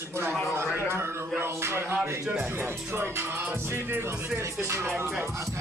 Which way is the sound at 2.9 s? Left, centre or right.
Right.